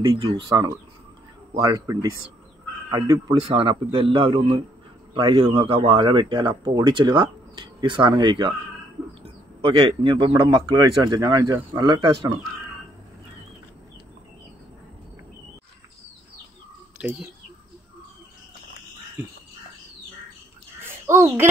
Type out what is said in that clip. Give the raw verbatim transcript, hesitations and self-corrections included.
ജ്യൂസാണത്, വാഴപ്പിണ്ടീസ് അടിപൊളി സാധനം. അപ്പോൾ ഇതെല്ലാവരും ഒന്ന് ട്രൈ ചെയ്ത് നോക്കുക. വാഴ വെട്ടിയാൽ അപ്പോൾ ഓടിച്ചെല്ലുക, ഈ സാധനം കഴിക്കുക. ഓക്കെ, ഇനിയിപ്പോൾ നമ്മുടെ മക്കൾ കഴിച്ചു കാണിച്ചാൽ ഞാൻ കാണിച്ചാൽ നല്ല ടേസ്റ്റാണ്. കഴിക്ക്. ഉഗ്ര.